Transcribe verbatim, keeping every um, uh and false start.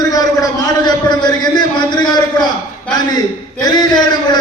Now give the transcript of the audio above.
గారు కూడా మాట చెప్పడం జరిగింది. మంత్రి గారు కూడా దాన్ని తెలియజేయడం కూడా.